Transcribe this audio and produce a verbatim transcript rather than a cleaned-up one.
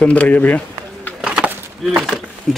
अंदर है भैया। ये देखिए सर।